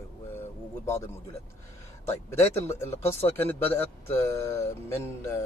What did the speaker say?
ووجود بعض الموديولات. طيب، بداية القصة كانت بدأت من.